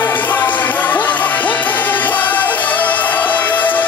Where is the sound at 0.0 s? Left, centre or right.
Left.